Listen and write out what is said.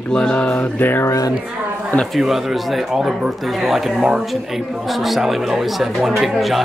Glenna, Darren, and a few others. All their birthdays were like in March and April, so Sally would always have one big giant